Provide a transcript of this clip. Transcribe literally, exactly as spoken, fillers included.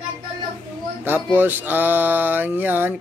Tapos, uh, yan.